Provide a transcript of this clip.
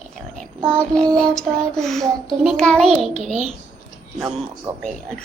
പാടില്ല, പാടില്ല. പിന്നെ കളയേക്കരേ നമുക്ക്.